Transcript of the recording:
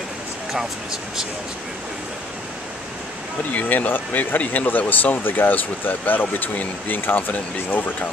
Confidence in themselves to be able to do that. How do you handle that with some of the guys with that battle between being confident and being overconfident?